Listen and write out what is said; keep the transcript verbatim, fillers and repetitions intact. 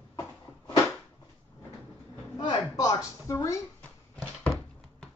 All right, box three.